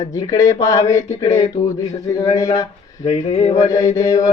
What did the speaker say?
जिकडे पाहावे तिकडे तू दिससी गणेला. जय देव जय देव.